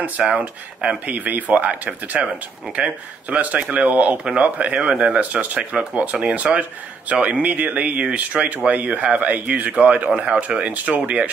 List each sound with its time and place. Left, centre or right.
0.4 s speech: right
2.2 s speech: centre
2.7 s speech: right